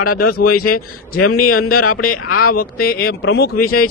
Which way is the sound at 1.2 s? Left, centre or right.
Left.